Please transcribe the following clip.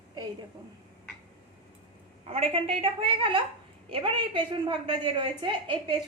এই দেখুন আমার এখানটা এটা হয়ে গেল। এবার এই পেছন ভাগটা যে রয়েছে, এই পেছন।